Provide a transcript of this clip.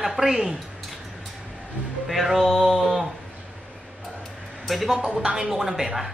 Pre. Pero pwede bang pautangin mo ko ng pera?